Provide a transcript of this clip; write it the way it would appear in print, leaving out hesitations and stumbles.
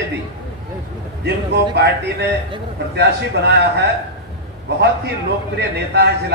भी जिनको पार्टी ने प्रत्याशी बनाया है, बहुत ही लोकप्रिय नेता है।